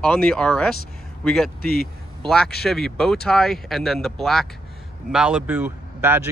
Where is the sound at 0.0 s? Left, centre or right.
Centre.